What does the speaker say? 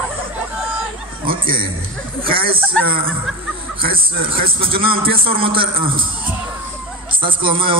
Ok. Hai să continuăm piesa următoare. Stați că la noi.